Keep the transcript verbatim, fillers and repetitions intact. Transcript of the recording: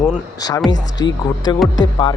স্বামী স্ত্রী ঘুরতে ঘুরতে পার্ক।